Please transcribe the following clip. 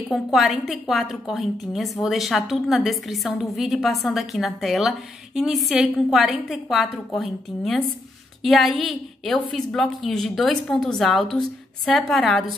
Com 44 correntinhas, vou deixar tudo na descrição do vídeo e passando aqui na tela. Iniciei com 44 correntinhas e aí eu fiz bloquinhos de 2 pontos altos separados.